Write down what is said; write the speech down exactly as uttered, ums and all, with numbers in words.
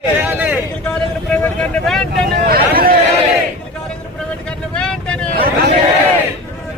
Medical కాలేజీల ప్రైవేటీకరణ వెంటనే, మెడికల్ కాలేజీల ప్రైవేటీకరణ వెంటనే.